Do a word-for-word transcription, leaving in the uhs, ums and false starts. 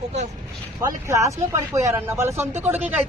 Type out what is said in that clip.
ఒక వాళ్ళ క్లాస్ లో పడిపోయారన్న, వాళ్ళ సొంత కొడుకులకి.